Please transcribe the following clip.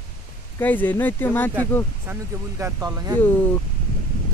Guys हेर्नु है त्यो माथिको सानो केबुल कार तल। त्यो।